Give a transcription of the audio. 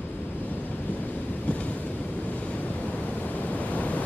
(no speech)